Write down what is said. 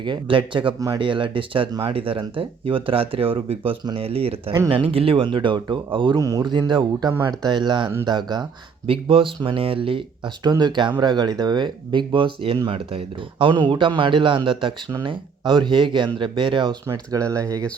Blood checkup ಮಾಡಿ ಎಲ್ಲ discharge ಮಾಡಿದಾರಂತೆ. ಇವತ್ತು ರಾತ್ರಿ ಅವರು ಬಿಗ್ ಬಾಸ್ ಮನೆಯಲ್ಲಿ ಇರ್ತಾರೆ. ಆ್ಯಂಡ್ ನನಗಿಲ್ಲಿ ಒಂದು ಡೌಟು, ಅವರು 3 ದಿನದ ಊಟ ಮಾಡ್ತಾ ಇಲ್ಲ ಅಂದಾಗ ಬಿಗ್ ಬಾಸ್ ಮನೆಯಲ್ಲಿ ಅಷ್ಟೊಂದು ಕ್ಯಾಮ್ರಾಗಳಿದ್ದಾವೆ, ಬಿಗ್ ಬಾಸ್ ಏನು ಮಾಡ್ತಾಯಿದ್ರು? ಅವನು ಊಟ ಮಾಡಿಲ್ಲ ಅಂದ ತಕ್ಷಣವೇ ಅವ್ರು ಹೇಗೆ ಅಂದರೆ ಬೇರೆ ಹೌಸ್ಮೇಟ್ಸ್ಗಳೆಲ್ಲ ಹೇಗೆ